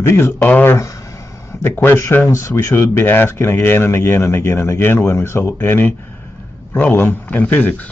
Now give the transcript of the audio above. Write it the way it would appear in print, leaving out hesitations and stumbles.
These are the questions we should be asking again and again and again and again when we solve any problem in physics.